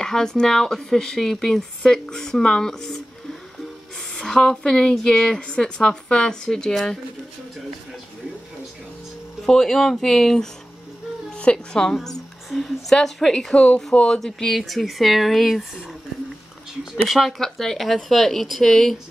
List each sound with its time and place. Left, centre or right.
0.0 s speech: centre
4.1 s speech: centre
9.5 s speech: centre
11.2 s music: left
11.5 s a woman's voice: centre
12.9 s speech: centre
14.2 s speech: centre
16.9 s speech: centre